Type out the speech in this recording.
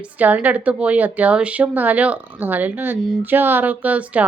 സ്റ്റാളിന്റെ അടുത്ത് പോയി അത്യാവശ്യം നാലോ അഞ്ചോ ആറോ ഒക്കെ.